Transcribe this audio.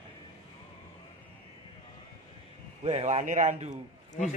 Weh, wani randu.